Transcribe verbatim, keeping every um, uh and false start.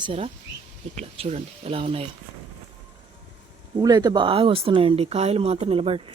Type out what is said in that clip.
చూసారా, ఇట్లా చూడండి ఎలా ఉన్నాయో. పూలు అయితే బాగా వస్తున్నాయండి, కాయలు మాత్రం నిలబడ.